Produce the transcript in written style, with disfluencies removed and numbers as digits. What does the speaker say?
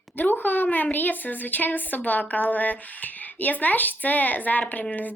Друга моя мрія — це, звичайно, собака, але я знаю, що це зараз прям не.